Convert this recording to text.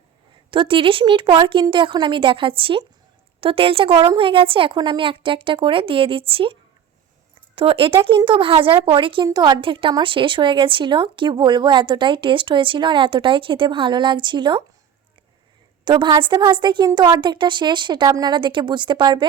তো 30 মিনিট পর কিন্তু এখন আমি দেখাচ্ছি। তো তেলটা গরম হয়ে গেছে, এখন আমি একটা একটা করে দিয়ে দিচ্ছি। তো এটা কিন্তু ভাজার পরে কিন্তু অর্ধেকটা আমার শেষ হয়ে গেছিলো। কি বলবো, এতটাই টেস্ট হয়েছিল আর এতটাই খেতে ভালো লাগছিল। তো ভাজতে ভাজতে কিন্তু অর্ধেকটা শেষ, সেটা আপনারা দেখে বুঝতে পারবেন।